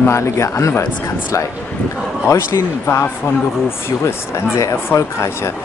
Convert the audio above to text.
Ehemalige Anwaltskanzlei. Reuchlin war von Beruf Jurist, ein sehr erfolgreicher.